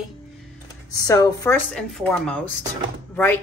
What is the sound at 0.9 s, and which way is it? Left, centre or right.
A woman's voice, centre.